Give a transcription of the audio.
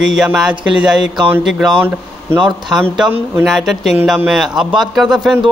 यह मैच खेली जाएगी county ground Northampton United Kingdom में। अब बात करते हैं फ्रेंड।